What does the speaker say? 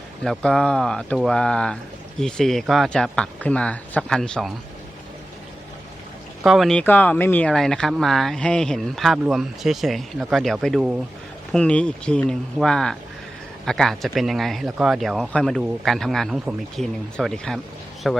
แล้วก็ตัว EC ก็จะปรับขึ้นมาสัก1,200ก็วันนี้ก็ไม่มีอะไรนะครับ มาให้เห็นภาพรวมเฉยๆ แล้วก็เดี๋ยวไปดูพรุ่งนี้อีกทีหนึ่งว่า อากาศจะเป็นยังไง แล้วก็เดี๋ยวค่อยมาดูการทำงานของผมอีกทีหนึ่งสวัสดีครับสวัส